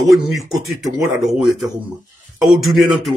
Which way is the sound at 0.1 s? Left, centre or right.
Centre.